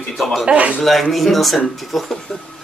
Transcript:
Don't blame innocent people.